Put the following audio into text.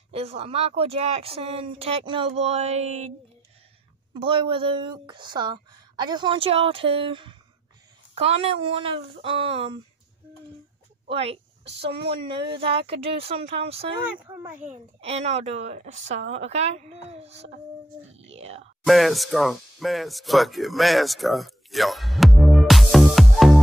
It's like Michael Jackson, Technoblade, Boy with Uke. So I just want y'all to comment one of like someone new that I could do sometime soon. I put my hand. And I'll do it. So, okay? So, yeah. Mask on, mask, fuck it, mask on. Yo.